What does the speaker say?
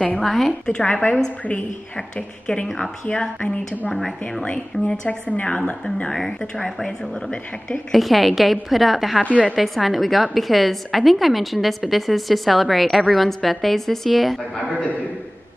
Daylight. The driveway was pretty hectic getting up here. I need to warn my family. I'm going to text them now and let them know the driveway is a little bit hectic. Okay, Gabe put up the happy birthday sign that we got because I think I mentioned this, but this is to celebrate everyone's birthdays this year. Like my birthday too?